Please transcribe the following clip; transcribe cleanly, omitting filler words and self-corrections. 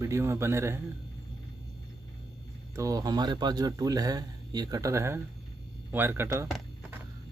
Video में बने रहें। तो हमारे पास जो टूल है ये कटर है, वायर कटर।